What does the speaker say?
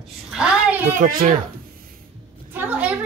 Look up there. Tell everybody.